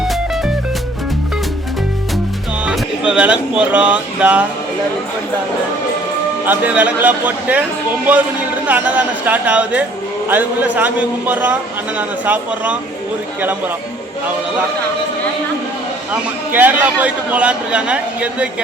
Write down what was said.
இப்போ விளக்கு போடுறோம். இந்தா எல்லாம் ரெடி பண்ணிட்டாங்க. அப்படியே விளக்கெல்லாம் போட்டு 9 மணியிலிருந்து அன்னதானம் ஸ்டார்ட் ஆகுது. அதுக்குள்ளே சாமியை கும்பிட்றோம், அன்னதானம் சாப்பிட்றோம், ஊருக்கு கிளம்புறோம். அவ்வளோதான். ஆமாம், கேரளா போயிட்டு போகலான்னு இருக்காங்க. இங்கேருந்து.